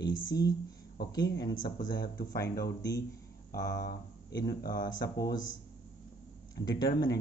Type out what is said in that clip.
AC. Okay, and suppose I have to find out the suppose determinant.